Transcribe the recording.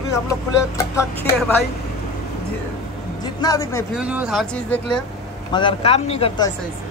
हम लोग खुले ठक ठक किए भाई, जितना देखना फ्यूज व्यूज हर चीज़ देख ले, मगर काम नहीं करता है सही से।